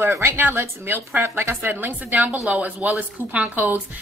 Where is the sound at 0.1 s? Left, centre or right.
Right.